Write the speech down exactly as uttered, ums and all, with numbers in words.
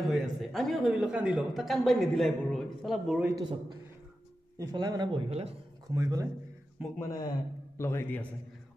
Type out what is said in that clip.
হৈ আছে। আমিও ভাবিলোঁ কান্দি লওঁ, তাক কান্দবাই নিদিলাই বৰৈ। চালা বৰৈটো চাওক, ইফালে মানে বহি পেলাই ঘুমাই পেলাই মোক মানে লগাই দি আছে।